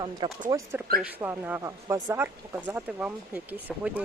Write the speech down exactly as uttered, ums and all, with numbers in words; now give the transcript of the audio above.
Олександра Простір прийшла на базар показати вам, які сьогодні.